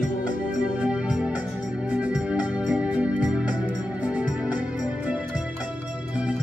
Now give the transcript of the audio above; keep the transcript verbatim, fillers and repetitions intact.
(no speech)